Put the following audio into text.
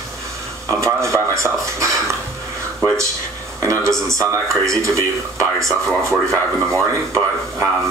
I'm finally by myself, which I know it doesn't sound that crazy to be by yourself at 1:45 in the morning, but